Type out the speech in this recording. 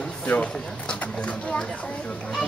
Jo.